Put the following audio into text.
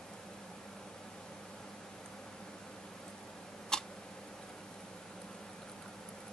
(no speech)